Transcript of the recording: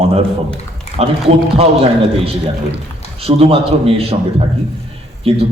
Honour for me. আমি কোথাও যাই না 23শে জানুয়ারি, শুধুমাত্র মেয়ের সঙ্গে থাকি, কিন্তু।